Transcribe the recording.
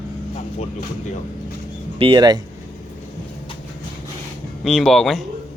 นั่งบ่นอยู่คนเดียว ปีอะไร มีบอกไหม?